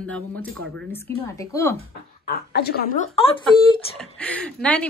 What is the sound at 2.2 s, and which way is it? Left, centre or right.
Speech, left.